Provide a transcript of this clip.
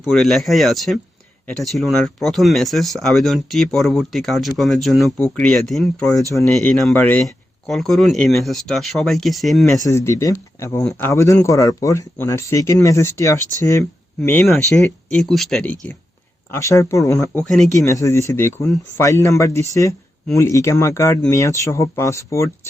উপরে লেখাই আছে, এটা ছিল ওনার প্রথম মেসেজ, আবেদনটি পরবর্তী কার্যক্রমের জন্য প্রক্রিয়াধীন, প্রয়োজনে এই নাম্বারে কল করুন। এই মেসেজটা সবাইকে সেম মেসেজ দিবে। এবং আবেদন করার পর ওনার সেকেন্ড মেসেজটি আসছে মে মাসের 21 তারিখে। আসার পর ওখানে কি মেসেজ দিছে দেখুন, ফাইল নাম্বার দিছে, মূল ইকামা কার্ড, মেয়াদ সহ পাসপোর্ট।